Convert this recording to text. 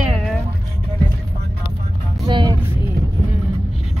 Sexy.